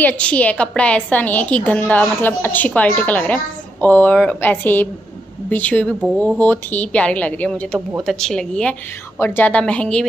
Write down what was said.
अच्छी है, कपड़ा ऐसा नहीं है कि गंदा, मतलब अच्छी क्वालिटी का लग रहा है। और ऐसे बिछी हुई भी बहुत ही प्यारी लग रही है, मुझे तो बहुत अच्छी लगी है। और ज़्यादा महंगी भी।